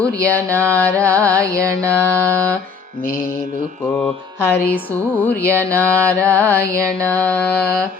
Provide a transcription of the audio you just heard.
సూర్యనారాయణ, మేలుకో హరి సూర్యనారాయణ.